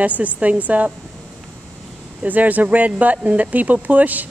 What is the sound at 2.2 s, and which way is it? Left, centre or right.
Speech, right.